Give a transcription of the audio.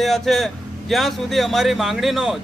રહ્યા છે. જ્યાં સુધી અમારી માંગણીનો